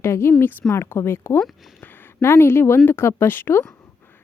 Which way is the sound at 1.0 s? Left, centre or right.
Left.